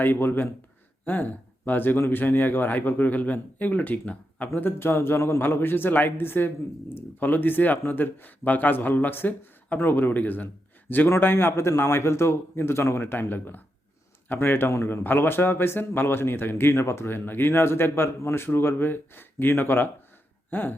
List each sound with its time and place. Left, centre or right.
0.0 s a man's voice: left